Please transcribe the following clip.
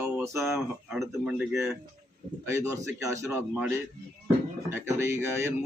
ಹೊಸ ಆಡಳಿತ ಮಂಡಳಿಗೆ 5 ವರ್ಷಕ್ಕೆ ಆಶೀರ್ವಾದ ಮಾಡಿ. ಯಾಕಂದ್ರೆ ಈಗ ಏನು.